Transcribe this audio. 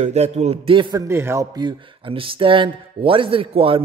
That will definitely help you understand what is the requirement.